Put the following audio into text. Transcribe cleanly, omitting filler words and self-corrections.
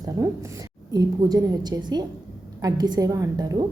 ఈ పూజని వచ్చేసి అగ్గిసేవ అంటారు.